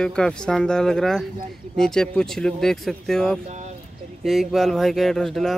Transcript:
काफ़ी शानदार लग रहा है। नीचे कुछ लुक देख सकते हो आप। ये इकबाल भाई का एड्रेस डला।